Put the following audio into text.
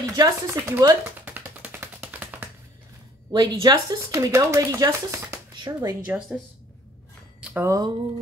Justice, if you would. Lady Justice, can we go, Lady Justice? Sure, Lady Justice. Oh.